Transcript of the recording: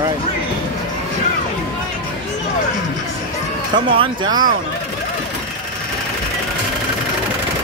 Right. Come on down.